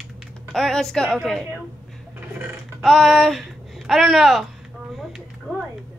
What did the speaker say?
Alright, let's go. Okay. I don't know. What's it good?